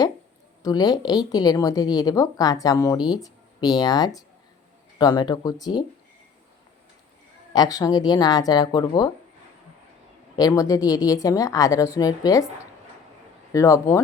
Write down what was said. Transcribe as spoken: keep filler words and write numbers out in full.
তুলে এই তেলের মধ্যে দিয়ে দেবো কাঁচা মরিচ, পেঁয়াজ, টমেটো কুচি একসঙ্গে দিয়ে নাড়াচাড়া করব। এর মধ্যে দিয়ে দিয়েছি আমি আদা রসুনের পেস্ট, লবণ।